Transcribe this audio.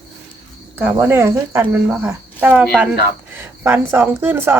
ก็บ่แน่คือกันแมันบ่ค่ะ แต่ว่าฝัน แม่นครับ ฝันสองคืนซ้อน